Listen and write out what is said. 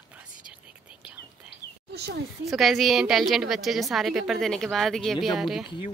Procedure देखते हैं क्या होता है। सो गाइस ये इंटेलिजेंट बच्चे जो सारे पेपर देने के बाद ये भी आ रहे हैं।